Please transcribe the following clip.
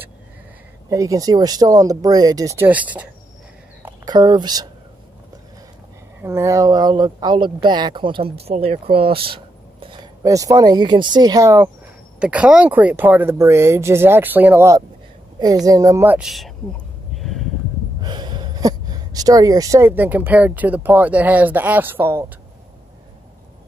Now you can see we're still on the bridge. It's just curves. And now I'll look back once I'm fully across. But it's funny, you can see how the concrete part of the bridge is actually in a much sturdier shape than compared to the part that has the asphalt.